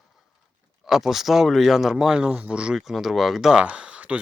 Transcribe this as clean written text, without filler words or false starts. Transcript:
А поставлю я нормальну буржуйку на дровах. Да, хтось.